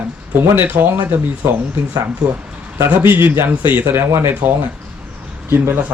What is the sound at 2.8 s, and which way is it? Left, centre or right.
Speech, right.